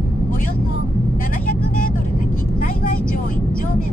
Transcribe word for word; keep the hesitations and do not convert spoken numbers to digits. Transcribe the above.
およそななひゃくメートル先、幸町いっ丁目。